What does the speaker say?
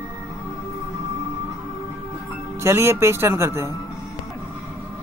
चलिए page turn करते हैं।